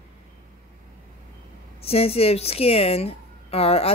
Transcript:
Sensitive skin are